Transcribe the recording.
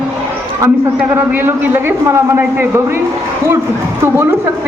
आम्ही सत्याग्रहात गेलो की लगेच मला म्हणायचे, "बबरी, उठ, तू बोलू शकते."